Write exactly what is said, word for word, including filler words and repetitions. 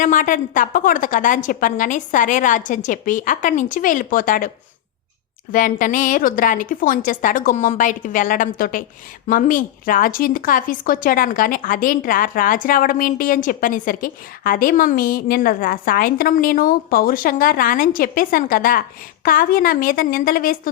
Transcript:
మాట తప్పకూడదు కదా అని చెప్పాను. కానీ సరే రాజ్ అని చెప్పి అక్కడి నుంచి వెళ్ళిపోతాడు. వెంటనే రుద్రానికి ఫోన్ చేస్తాడు గుమ్మం బయటికి వెళ్ళడంతో. మమ్మీ, రాజు ఎందుకు ఆఫీస్కి వచ్చాడు అనగానే, అదేంట్రా రాజు రావడం ఏంటి అని చెప్పనేసరికి, అదే మమ్మీ, నిన్న సాయంత్రం నేను పౌరుషంగా రానని చెప్పేశాను కదా, కావ్య నా మీద నిందలు వేస్తుంది.